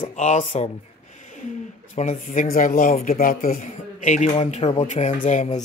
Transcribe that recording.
Awesome. It's one of the things I loved about the 81 Turbo Trans Am is